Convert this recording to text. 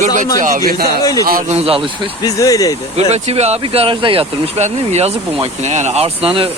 Almancı Gurbetçi abi. diyoruz, ha, öyle diyoruz. Ağzımız alışmış. Biz de öyleydi. Gurbetçi bir abi garajda yatırmış. Ben dedim ki yazık bu makine yani Arslan'ı.